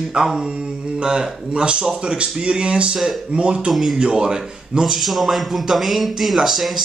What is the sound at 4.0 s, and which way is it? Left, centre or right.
Speech, right.